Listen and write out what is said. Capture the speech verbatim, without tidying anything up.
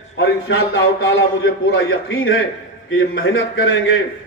और इंशाअल्लाह ताला मुझे पूरा यकीन है कि ये मेहनत करेंगे।